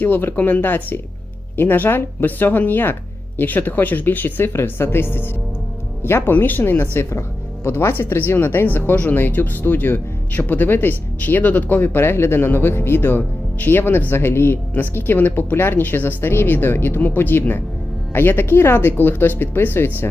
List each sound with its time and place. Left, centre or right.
0.0 s speech: left